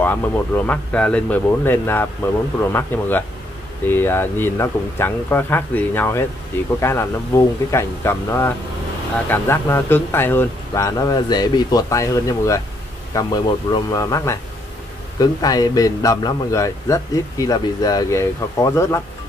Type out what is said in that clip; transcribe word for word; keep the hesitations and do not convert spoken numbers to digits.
mười một Pro Max lên mười bốn lên mười bốn Pro Max nha mọi người. Thì à, nhìn nó cũng chẳng có khác gì nhau hết, chỉ có cái là nó vuông cái cạnh cầm nó à, cảm giác nó cứng tay hơn và nó dễ bị tuột tay hơn nha mọi người. Cầm mười một Pro Max này cứng tay bền đầm lắm mọi người, rất ít khi là bị giờ khó, khó rớt lắm.